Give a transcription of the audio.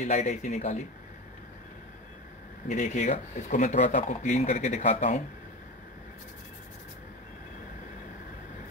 Light ऐसी निकाली, ये देखिएगा। इसको मैं थोड़ा सा आपको क्लीन करके दिखाता हूँ।